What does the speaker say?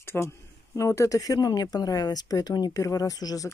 Ну вот эта фирма мне понравилась, поэтому не первый раз уже.